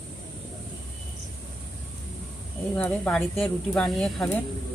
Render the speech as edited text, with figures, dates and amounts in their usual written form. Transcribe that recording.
এইভাবে বাড়িতে রুটি বানিয়ে খাবেন।